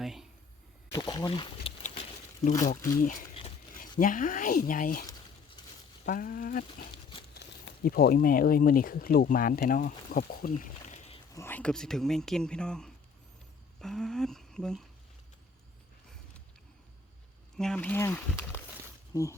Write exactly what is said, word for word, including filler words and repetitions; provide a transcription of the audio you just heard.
ทุกคน ดูดอกนี้ ใหญ่ใหญ่ ป๊าด อีพ่ออีแม่เอ้ยมื้อนี้คือลูกหมานแท้เนาะขอบคุณ โอ้ยเกือบสิถึงแมงกินพี่น้อง ป๊าดเบิ่ง งามแห้ง นี่